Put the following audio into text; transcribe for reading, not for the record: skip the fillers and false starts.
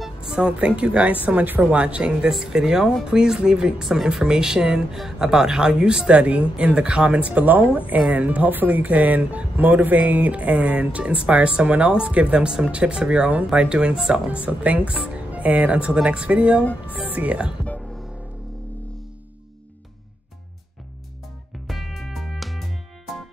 So thank you guys so much for watching this video. Please leave some information about how you study in the comments below, and hopefully you can motivate and inspire someone else, give them some tips of your own by doing so. So thanks, and until the next video, see ya.